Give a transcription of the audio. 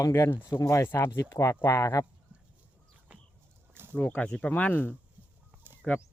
2 เดือนสูง130กว่าครับ ลูกก็สิประมาณ เกือบ